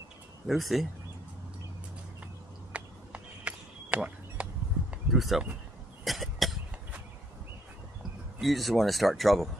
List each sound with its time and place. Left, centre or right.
0.5 s speech: centre
2.7 s a sound: centre
5.1 s speech: centre
6.0 s cough: centre
8.4 s speech: centre